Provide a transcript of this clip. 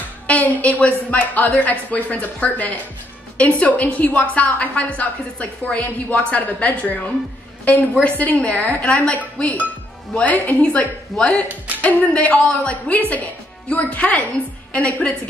And it was my other ex-boyfriend's apartment. And he walks out, I find this out because it's like 4 a.m., he walks out of a bedroom and we're sitting there and I'm like, wait, what? And he's like, what? And then they all are like, wait a second, you're Ken's. And they put it together.